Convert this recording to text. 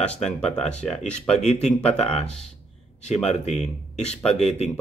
Ng pataas siya. Spaghetti pataas si Martin, spaghetti.